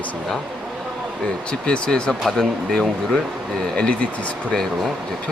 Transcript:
있습니다. 네, GPS에서 받은 내용들을 이제 LED 디스플레이로 이제